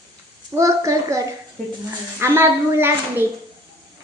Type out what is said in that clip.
लवकर कर, आम्हाला भूक लागली.